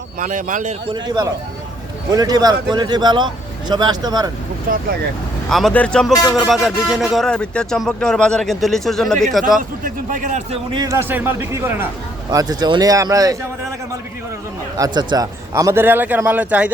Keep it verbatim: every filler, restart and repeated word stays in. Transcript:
মানে মালের কোয়ালিটি ভালো, কোয়ালিটি ভালো, কোয়ালিটি ভালো, সবাই আসতে পারেন। খুব স্বাদ লাগে। আমাদের চম্পকনগর বাজার, বিজয়নগরের ভিতরে চম্পকনগর বাজার কিন্তু লিচুর জন্য বিখ্যাত। একজন পাইকার আসছে, উনি রাজশাহীর মাল বিক্রি করে না। আচ্ছা আচ্ছা, উনি আমরা আমাদের এলাকার মাল বিক্রি করার জন্য। আচ্ছা আচ্ছা, আমাদের এলাকার মালের চাহিদা।